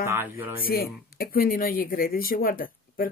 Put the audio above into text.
Taglio, la vede. Sì, e quindi non gli crede. Dice, guarda, per